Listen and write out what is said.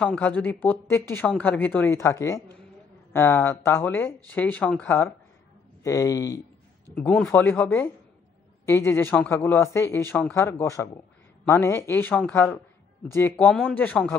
সংখ্যা যদি প্রত্যেকটি সংখ্যার ভিতরেই থাকে তাহলে সেই সংখ্যার এই গুণফলই হবে এই যে যে সংখ্যাগুলো আছে এই সংখ্যার গসাগু। মানে এই সংখ্যার যে কমন যে সংখ্যা।